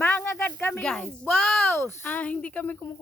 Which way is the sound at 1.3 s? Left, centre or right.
Centre.